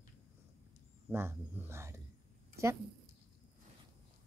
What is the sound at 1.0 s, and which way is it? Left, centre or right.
Speech, centre.